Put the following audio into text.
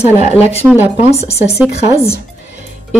À l'action de la pince, ça s'écrase.